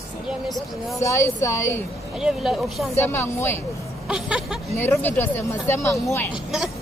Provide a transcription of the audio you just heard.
Unajua mimi siku Sai sai. Unajua vile ushaanza. Sema ngwe. Nairobi twasema sema ngwe.